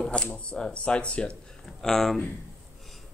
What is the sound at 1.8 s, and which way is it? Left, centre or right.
Speech, centre.